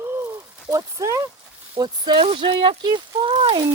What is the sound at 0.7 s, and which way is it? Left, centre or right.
Speech, right.